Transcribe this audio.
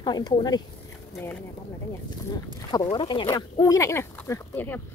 Thôi em thua nó đi. Nè nè bông nè cả nhà. Hồi bữa đó cả nhà thấy không? U dưới này nè. Nè, cả nhà thấy không?